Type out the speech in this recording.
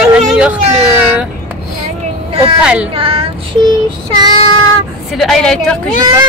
À New York, le Opal. C'est le highlighter que je porte.